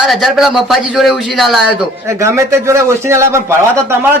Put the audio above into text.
4000 પેલા મફાજી જોડે ઉછીના લાયો તો. એ ગમે તે જોડે ઓછી ના લાવે, પણ ભરવા તો તમારે.